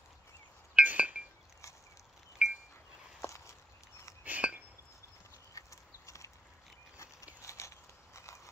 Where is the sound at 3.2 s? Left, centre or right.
Left.